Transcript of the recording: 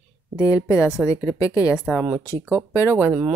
del pedazo de crepé que ya estaba muy chico, pero bueno,